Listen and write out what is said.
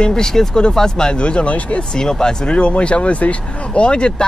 Sempre esqueço quando eu faço, mas hoje eu não esqueci, meu parceiro. Hoje eu vou mostrar pra vocês onde tá.